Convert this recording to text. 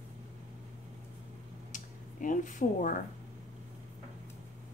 And 4.